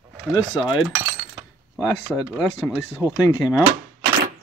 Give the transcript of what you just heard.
On this side, last time at least, this whole thing came out.